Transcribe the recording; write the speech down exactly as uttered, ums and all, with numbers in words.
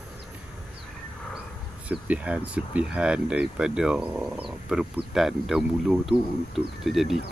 Serpihan-serpihan daripada pereputan daun buluh tu untuk kita jadikan.